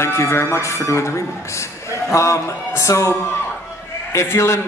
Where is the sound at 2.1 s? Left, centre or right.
Left.